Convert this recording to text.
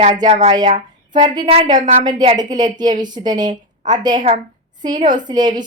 രാജാവായ ഫെർഡിനാൻഡ് ഒന്നാമന്റെ അടുക്കിലെത്തിയ വിശുദ്ധനെ അദ്ദേഹം സീലോസിലെ